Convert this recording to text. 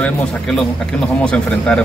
Sabemos a qué nos vamos a enfrentar.